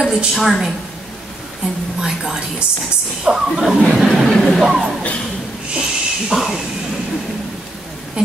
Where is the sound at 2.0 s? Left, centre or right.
Centre.